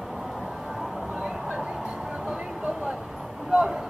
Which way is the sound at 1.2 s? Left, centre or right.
Centre.